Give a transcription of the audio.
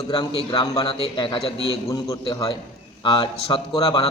কিলোগ্রামকে গ্রাম বানাতে 1000 দিয়ে গুণ করতে হয়, আর শতকরা বানাতে।